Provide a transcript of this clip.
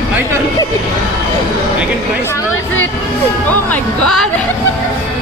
My turn. I can try. How is it? Oh my God.